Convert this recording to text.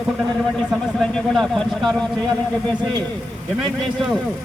ఎదుర్కొంటున్నటువంటి సమస్యలన్నీ కూడా పరిష్కారం చేయాలని చెప్పేసి డిమాండ్ చేస్తూ.